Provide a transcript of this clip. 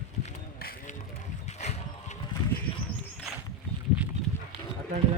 అట్లాంటి.